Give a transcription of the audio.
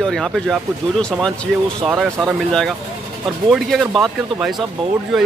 और यहाँ पे जो आपको जो जो सामान चाहिए वो सारा का सारा मिल जाएगा। और बोर्ड की अगर बात करें तो भाई साहब बोर्ड जो है।